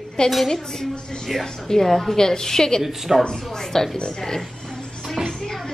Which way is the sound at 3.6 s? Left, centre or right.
Centre.